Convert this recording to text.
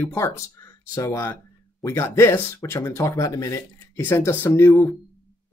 Parts. So we got this, which I'm going to talk about in a minute. He sent us some new